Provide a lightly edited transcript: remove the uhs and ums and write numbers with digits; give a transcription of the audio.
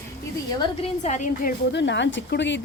ಇದು ever green sari ಅಂತ ಹೇಳ್ಬೋದು. ನಾನು ಚಿಕ್ಕ ಹುಡುಗಿ.